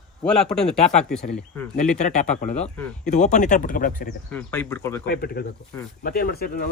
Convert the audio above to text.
Hole ಹಾಕ್ಬಿಟ್ಟು ಒಂದು tap ಹಾಕ್ತೀವಿ ಸರ್ ಇಲ್ಲಿ. ನಲ್ಲಿ ಥರ ಟ್ಯಾಪ್ ಹಾಕೊಳ್ಳೋದು. ಇದು ಓಪನ್ ಈ ಥರ ಬಿಟ್ಕೊಬೇಕು ಸರ್ ಇದು. ಪೈಪ್ ಬಿಟ್ಕೊಳ್ಬೇಕು. ಪೈಪ್ ಬಿಟ್ಕೊಳ್ಬೇಕು. ಮತ್ತೆ ಏನು ಮಾಡ್ತೀವಿ ನಾವು?